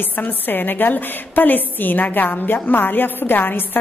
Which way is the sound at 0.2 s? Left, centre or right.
Left.